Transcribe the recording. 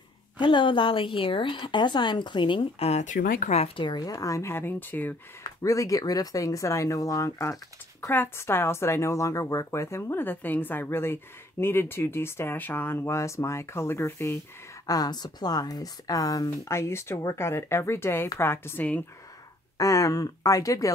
Hello, Lolly here. As I'm cleaning through my craft area, I'm having to really get rid of things that I no longer, craft styles that I no longer work with. And one of the things I really needed to destash on was my calligraphy supplies. I used to work on it every day practicing. I did get